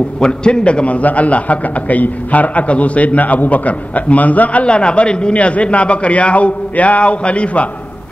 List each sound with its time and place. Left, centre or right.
0.2 s a man's voice: left
4.6 s a man's voice: left